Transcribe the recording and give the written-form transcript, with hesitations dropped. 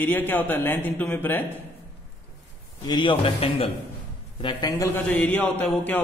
Area क्या होता है? लेंथ इंटू में breadth. Area of rectangle, rectangle का जो एरिया होता है वो क्या?